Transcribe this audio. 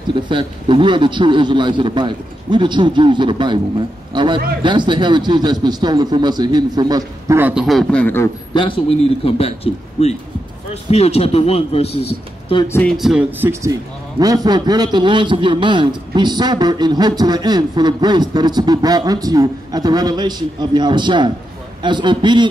To the fact that we are the true Israelites of the Bible. We the true Jews of the Bible, man. All right? That's the heritage that's been stolen from us and hidden from us throughout the whole planet Earth. That's what we need to come back to. Read. 1 Peter chapter 1, verses 13 to 16. Wherefore, gird up the loins of your minds, be sober and hope to the end for the grace that is to be brought unto you at the revelation of Yahushua. As obedient